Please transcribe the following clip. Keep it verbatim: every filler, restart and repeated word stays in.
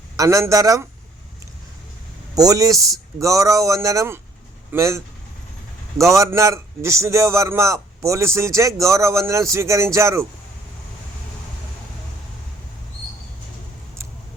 అనంతరం పోలీస్ గౌరవ వందనం గవర్నర్ జిష్ణుదేవ్ వర్మ పోలీసులచే గౌరవ వందనం స్వీకరించారు.